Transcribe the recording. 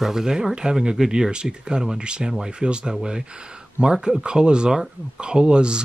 They aren't having a good year, so you can kind of understand why he feels that way. Mark Kolozsvary.